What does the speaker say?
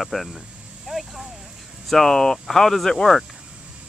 Weapon. Very common. So, how does it work?